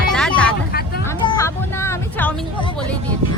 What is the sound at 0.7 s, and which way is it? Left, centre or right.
Hubbub, left.